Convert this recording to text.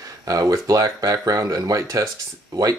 With black background and white text.